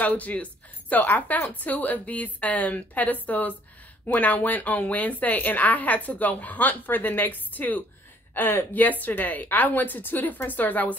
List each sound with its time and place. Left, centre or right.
0.0 s a woman's voice: centre